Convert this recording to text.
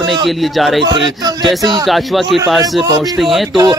के लिए जा रहे थे। जैसे ही काछवा के पास पहुंचते हैं तो